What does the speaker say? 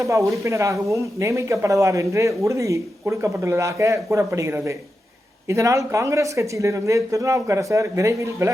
உறுப்பினராகவும் நியமிக்கப்படுவார் என்று உறுதி கொடுக்கப்பட்டுள்ளதாக கூறப்படுகிறது. இதனால் காங்கிரஸ் கட்சியிலிருந்து திருநாவுக்கரசர் விரைவில் விலக.